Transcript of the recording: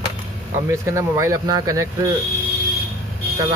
अब मैं इसके अंदर मोबाइल अपना कनेक्ट कर रहा।